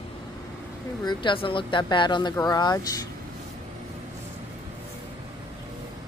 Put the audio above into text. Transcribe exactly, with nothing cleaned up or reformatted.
The roof doesn't look that bad on the garage.